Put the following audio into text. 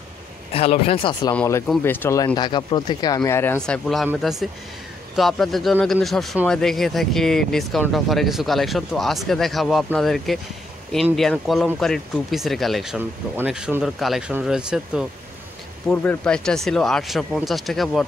Hello friends, আসসালামু আলাইকুম। Best online Dhaka pro থেকে আমি আরিয়ান সাইফুল আহমেদ আছি। তো আপনাদের জন্য কিন্তু সবসময় দেখিয়ে থাকি ডিসকাউন্ট অফারে কিছু কালেকশন। তো আজকে দেখাবো আপনাদেরকে ইন্ডিয়ান কলমকারি টু পিসের কালেকশন। তো অনেক সুন্দর কালেকশন রয়েছে। তো পূর্বের প্রাইসটা ছিল 850 টাকা,